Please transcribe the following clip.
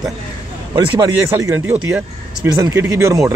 है। और इसकी हमारी 1 साल की गारंटी होती है स्पीड किट की भी और मोटर।